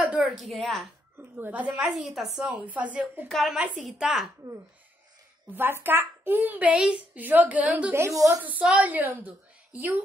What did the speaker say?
Jogador que ganhar, fazer mais irritação e fazer o cara mais se irritar, vai ficar um mês jogando e o outro só olhando. E o